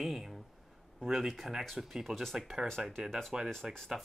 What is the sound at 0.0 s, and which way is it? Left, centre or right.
Speech, centre.